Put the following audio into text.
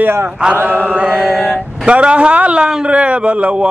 Qarahalan reeba.